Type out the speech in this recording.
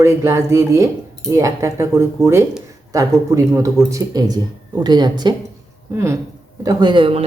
Glass দিয়ে দিয়ে দিয়ে একটা একটা করে করে তারপর পুরির মতো করছি। এই যে উঠে যাচ্ছে। এটা হয়ে যাবে মনে।